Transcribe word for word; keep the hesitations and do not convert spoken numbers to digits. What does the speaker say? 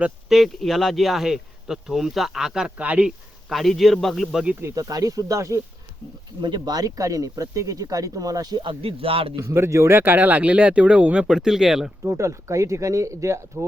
प्रत्येक याला जे आहे तर थोमचा आकार, काडी काडी जर बघ बघितली तर काडीसुद्धा अशी म्हणजे बारीक काडी नाही, प्रत्येकाची काडी तुम्हाला अशी अगदी जाड दिसते. बरं, जेवढ्या काड्या लागलेल्या आहेत तेवढ्या ओम्या पडतील का याला? टोटल काही ठिकाणी जे थो.